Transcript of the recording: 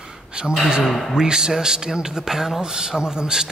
Some of these are recessed into the panels, some of them